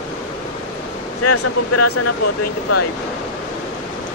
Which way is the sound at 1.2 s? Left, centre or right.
Left.